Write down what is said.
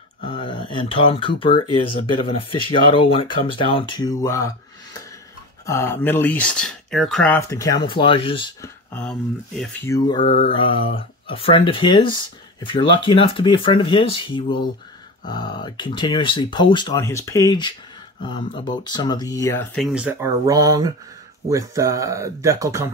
And Tom Cooper is a bit of an aficionado when it comes down to Middle East aircraft and camouflages. If you are a friend of his, if you're lucky enough to be a friend of his, he will continuously post on his page about some of the things that are wrong with decal.